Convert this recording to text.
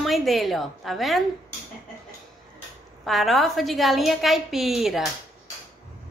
Mãe dele, ó. Tá vendo? Farofa de galinha caipira.